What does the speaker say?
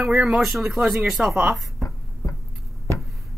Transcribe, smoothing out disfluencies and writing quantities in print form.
Where you're emotionally closing yourself off.